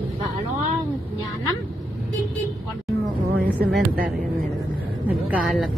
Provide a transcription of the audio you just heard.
Vợ nó nhà lắm. Oo, yung cemetery nila. Nagkalat.